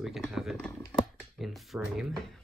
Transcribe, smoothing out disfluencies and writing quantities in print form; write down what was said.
We can have it in frame.